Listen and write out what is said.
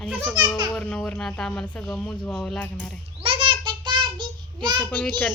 आणि सगळं वरण वरण आता आम्हाला सगळं मुजवावं लागणार आहे. बघा आता. तिथं पण विचार.